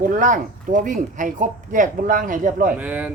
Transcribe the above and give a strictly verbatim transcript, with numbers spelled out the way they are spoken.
บนล่างตัววิ่งให้ครบแยกบนล่างให้เรียบร้อย แม่น.